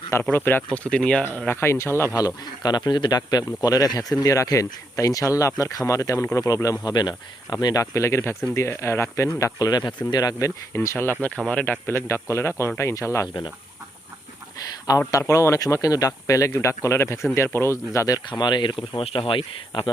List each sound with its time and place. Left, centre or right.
0.2 s speech: left
0.9 s speech: centre
1.5 s speech: left
2.1 s speech: left
6.8 s speech: left
9.6 s speech: left
10.7 s speech: left
11.3 s speech: centre
11.6 s speech: left
13.2 s speech: left
14.8 s speech: left
18.3 s speech: left